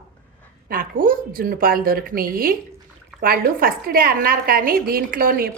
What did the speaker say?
నాకు జున్ను పాలు దొరికినాయి. వాళ్ళు ఫస్ట్ డే అన్నారు కానీ దీంట్లోని.